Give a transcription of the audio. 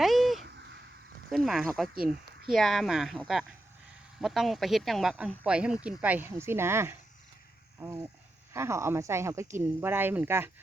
ขึ้นมาเขาก็กิน เพียมาเขาก็ บ่ต้องไปเฮ็ดหยังบักปล่อยให้มันกินไปจังซี่นะ เอาถ้าเขาเอามาใส่เขาก็กินบ่ได้มันก็